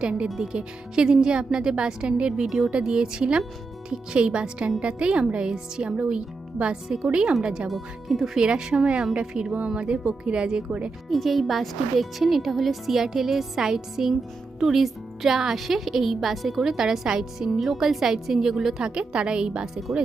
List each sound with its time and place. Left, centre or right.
0.0 s speech: right
7.7 s speech: centre
11.1 s speech: centre
18.8 s speech: centre